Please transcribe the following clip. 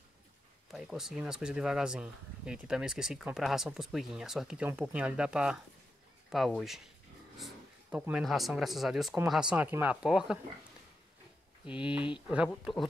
Pra ir conseguindo as coisas devagarzinho. E também esqueci de comprar ração pros porquinhos. Só que tem um pouquinho ali, dá pra hoje. Tô comendo ração, graças a Deus. Como a ração aqui mais porca. E eu